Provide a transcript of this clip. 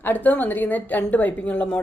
അടുത്തത് വന്നിരിക്കുന്നത് രണ്ട് പൈപ്പിംഗ് ഉള്ള.